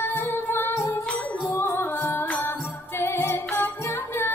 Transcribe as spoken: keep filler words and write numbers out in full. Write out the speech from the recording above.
Hoang mùa trên bát ngát.